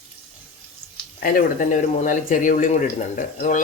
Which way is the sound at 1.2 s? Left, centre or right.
Left.